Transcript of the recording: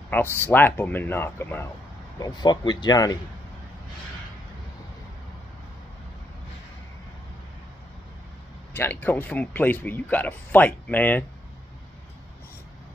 I'll slap him and knock him out. Don't fuck with Johnny. Johnny comes from a place where you gotta fight, man.